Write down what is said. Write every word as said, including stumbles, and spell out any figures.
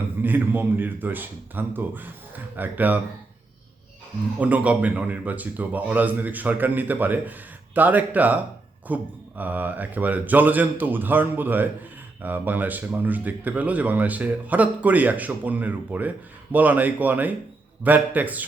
নির্মম নির্দয় সিদ্ধান্ত একটা অন্য গভর্নমেন্ট, অনির্বাচিত বা অরাজনৈতিক সরকার নিতে পারে, তার একটা খুব একেবারে জলজ্যান্ত উদাহরণ বোধ হয় বাংলাদেশের মানুষ দেখতে পেল যে বাংলাদেশে হঠাৎ করেই একশো পণ্যের উপরে বলা নাই কোয়া নাই ভ্যাট ট্যাক্স।